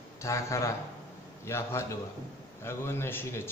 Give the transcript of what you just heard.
Takara ya faɗi ba. Kaga wannan shine.